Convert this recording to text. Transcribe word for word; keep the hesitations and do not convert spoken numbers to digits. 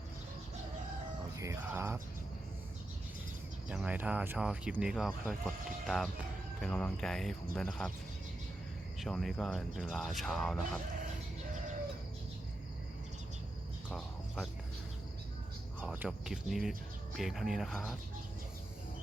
โอเคครับ ยังไงถ้าชอบคลิปนี้ก็ช่วยกดติดตามเป็นกำลังใจให้ผมด้วยนะครับ ช่วงนี้ก็เป็นเวลาเช้านะครับ ก็ผมก็ ขอจบคลิปนี้เพียงเท่านี้นะครับ